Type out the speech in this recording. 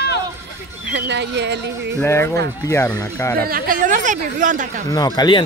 Nayeli. Le golpearon la cara. ¿Verdad que yo no soy virionda, cabrón? No, caliente.